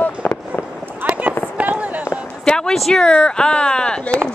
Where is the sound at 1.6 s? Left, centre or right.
Right.